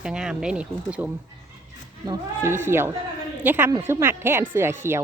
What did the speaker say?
ก็งามได้นี่คุณผู้ชม เนาะสีเขียวยายคำมันคือมักแท้อันเสือเขียว